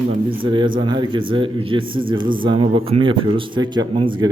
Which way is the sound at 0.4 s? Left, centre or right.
Centre.